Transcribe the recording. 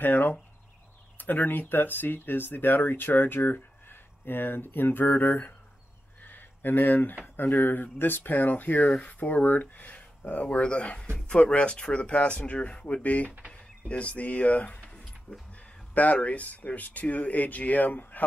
Panel. Underneath that seat is the battery charger and inverter. And then under this panel here forward, where the footrest for the passenger would be, is the batteries. There's two AGM.